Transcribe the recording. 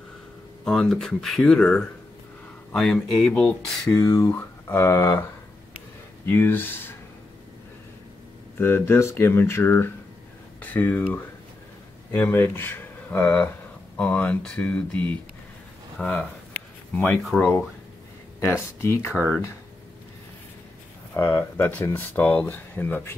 On the computer, I am able to use the DiskImager to image onto the micro SD card that's installed in the